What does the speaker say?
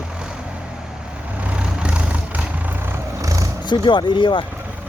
สุดยอดอีหลีว่ะ